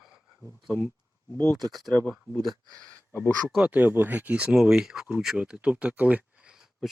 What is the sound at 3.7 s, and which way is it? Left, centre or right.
Speech, right.